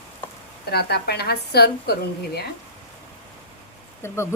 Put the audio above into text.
तर आता आपण हा सर्व करून घेऊया. तर बघू.